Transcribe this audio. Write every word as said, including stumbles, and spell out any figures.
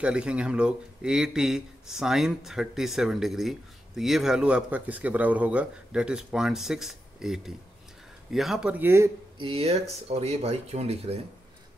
क्या लिखेंगे हम लोग A T sine thirty seven degree. तो ये वैल्यू आपका किसके बराबर होगा, that is point six A T. यहाँ पर ये ए एक्स और ए वाई क्यों लिख रहे हैं?